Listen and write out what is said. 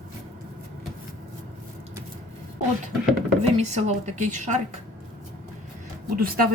От, вимісила отакий шарик. Буду ставити.